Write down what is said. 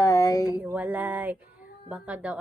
Nagkahiwalay. Baka daw.